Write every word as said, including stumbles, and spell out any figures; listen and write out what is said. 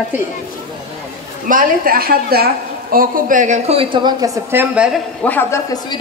Maalinta Axadda oo ku beegan kow iyo tobanka Sebtembar waxaa dalka Sweden.